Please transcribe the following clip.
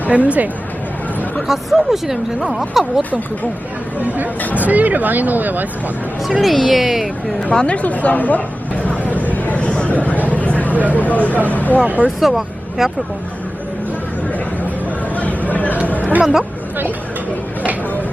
냄새. 그 가쓰오부시 냄새나? 아까 먹었던 그거. 칠리를 많이 넣어야 맛있을 것 같아. 칠리 2에 그 마늘 소스 한 번? 와, 벌써 막 배 아플 것 같아. 한 번 더? 아니?